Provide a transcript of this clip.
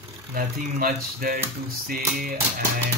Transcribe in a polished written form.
Nothing much there to say. And